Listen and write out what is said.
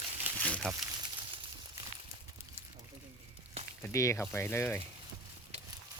นี่ครับ ก็เดเข้าไปเลย